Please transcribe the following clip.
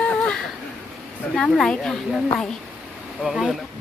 น้ำไหลค่ะ น้ำไหล ระวังลื่นนะ